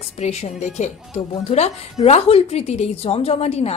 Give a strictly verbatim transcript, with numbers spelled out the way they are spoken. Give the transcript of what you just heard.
Expression দেখে। তো বন্ধুরা, রাহুল প্রীতির এই জমজমাটি।